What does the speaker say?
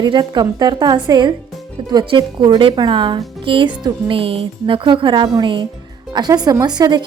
शरीरात कमतरता असेल तर त्वचेत कोरडेपणा, केस तुटणे, नखं खराब होणे अशा समस्या देखील.